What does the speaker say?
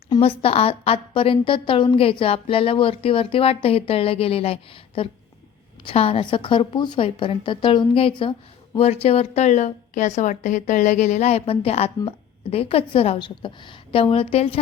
मस्त आतपर्यंत तळून घ्यायचं. आपल्याला वरती वरती वाटतं हे तळलं गेलेलं आहे, तर छान असं खरपूस होईपर्यंत तळून घ्यायचं. वरचेवर तळलं की असं वाटतं हे तळलं गेलेलं आहे, पण ते आतमध्ये कच्चं राहू शकतं. त्यामुळं तेल छान.